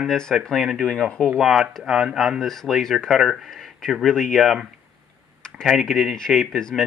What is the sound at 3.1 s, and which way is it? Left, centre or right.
Speech, centre.